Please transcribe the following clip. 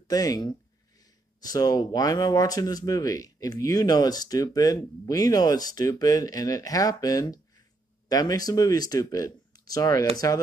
thing. So why am I watching this movie? If you know it's stupid, we know it's stupid, and it happened, that makes the movie stupid. Sorry, that's how the